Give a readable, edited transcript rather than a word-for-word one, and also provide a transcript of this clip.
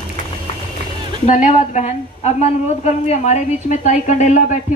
धन्यवाद बहन। अब मैं अनुरोध करूंगी, हमारे बीच में ताई कंडेला बैठी।